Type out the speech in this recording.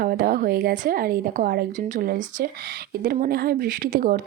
খাওয়া দাওয়া হয়ে গেছে। আর এই দেখো আরেকজন চলে এসেছে। এদের মনে হয় বৃষ্টিতে গর্ত।